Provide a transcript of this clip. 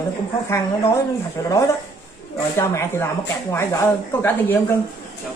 Nó cũng khó khăn, nó đói, nó thật sự là đói đó. Rồi cha mẹ thì làm mắc kẹt ngoài gỡ, có cả tiền gì không cưng?